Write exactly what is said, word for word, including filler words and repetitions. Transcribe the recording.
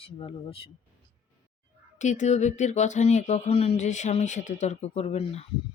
ভালোবাসুন। তৃতীয় ব্যক্তির কথা নিয়ে কখনো নিজের স্বামীর সাথে তর্ক করবেন না।